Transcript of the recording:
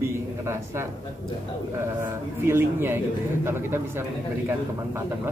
Ngerasa feelingnya gitu ya. Kalau kita bisa memberikan kemanfaatan luas.